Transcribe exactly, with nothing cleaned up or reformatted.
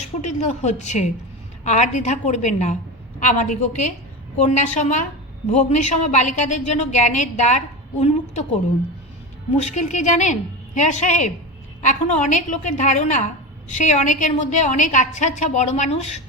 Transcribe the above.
প্রস্ফুটিত হচ্ছে। আর দ্বিধা করবেন না, আমাদিগকে কন্যাসমা ভগ্নীসমা বালিকাদের জন্য জ্ঞানের দ্বার উন্মুক্ত করুন। মুশকিল কি জানেন হেয়ার সাহেব, এখনও অনেক লোকের ধারণা, সেই অনেকের মধ্যে অনেক আচ্ছা আচ্ছা বড় মানুষ।